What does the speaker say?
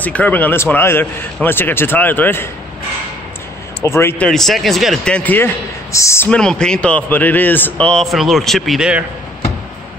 See curbing on this one either. And let's check out your tire thread. Over 830 seconds. You got a dent here. It's minimum paint off, but it is off and a little chippy there.